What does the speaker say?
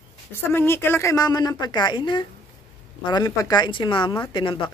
Basta mangi ka lang kay mama ng pagkain, ha? Maraming pagkain si mama, tinambak.